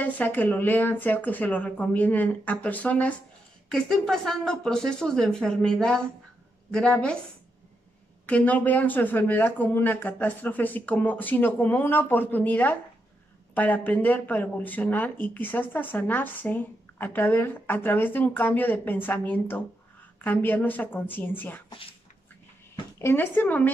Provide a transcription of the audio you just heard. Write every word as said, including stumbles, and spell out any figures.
Sea que lo lean, sea que se lo recomienden a personas que estén pasando procesos de enfermedad graves, que no vean su enfermedad como una catástrofe, sino como una oportunidad para aprender, para evolucionar y quizás hasta sanarse a través, a través de un cambio de pensamiento, cambiar nuestra conciencia. En este momento,